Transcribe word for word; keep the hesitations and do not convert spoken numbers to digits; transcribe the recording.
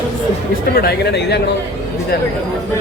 ഇഷ്ടപ്പെട്ടാ? എങ്ങനെയാണ് ഇത്? ഞങ്ങളോ?